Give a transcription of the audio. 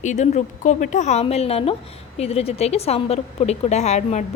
ಇದನ್ನು ರುಬ್ಕೊಬಿಟ್ಟು ಆಮೇಲೆ ನಾನು ಇದ್ರ ಜೊತೆಗೆ ಸಾಂಬಾರು ಪುಡಿ ಕೂಡ ಆ್ಯಡ್ ಮಾಡಿಬಿಟ್ಟು.